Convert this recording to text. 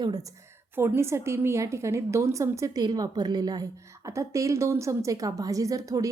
एवढंच. फोडणीसाठी मी या ठिकाणी 2 चमचे तेल वापरलेलं आहे. आता तेल 2 चमचे का, भाजी जर थोडी